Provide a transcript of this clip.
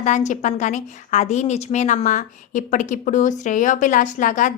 అని చెప్పాను. కానీ అది నిజమేనమ్మా, ఇప్పటికిప్పుడు శ్రేయోభిలాష్ లాగా.